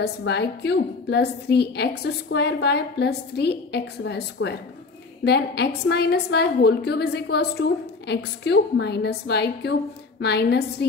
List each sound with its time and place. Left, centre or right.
0.0 s a woman's voice: left